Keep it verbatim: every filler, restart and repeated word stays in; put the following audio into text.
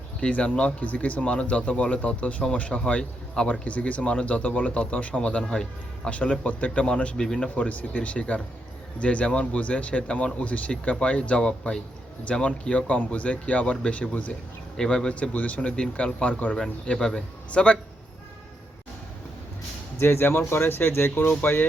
কি জানো, কিছু কিছু মানুষ যত বলে তত সমস্যা হয়, আবার কিছু কিছু মানুষ যত বলে তত সমাধান হয়। আসলে প্রত্যেকটা মানুষ বিভিন্ন পরিস্থিতির শিকার। যে যেমন বুঝে সে তেমন উচিত শিক্ষা পায়, জবাব পায়। যেমন কেউ কম বুঝে, কেউ আবার বেশি বুঝে। এভাবে হচ্ছে বুঝে শুনে দিনকাল পার করবেন এভাবে। সবাই যে যেমন করে সে যে কোনো উপায়ে।